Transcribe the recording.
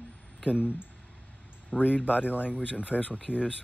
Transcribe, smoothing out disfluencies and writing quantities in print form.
can read body language and facial cues.